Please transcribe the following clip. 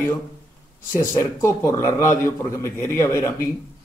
Se acercó por la radio porque me quería ver a mí.